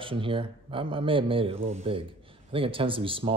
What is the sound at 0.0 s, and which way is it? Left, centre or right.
Speech, centre.